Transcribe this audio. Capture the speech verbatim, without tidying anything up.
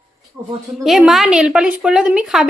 ও পছন্দ। এ মা, nail polish পরলে তুমি খাবে।